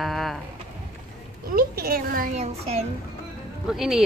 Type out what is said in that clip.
Ini rumah yang sen. Oh, ini.